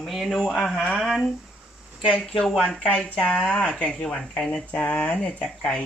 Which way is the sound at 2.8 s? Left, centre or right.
Left.